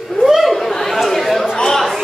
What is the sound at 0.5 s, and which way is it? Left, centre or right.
Chatter, centre.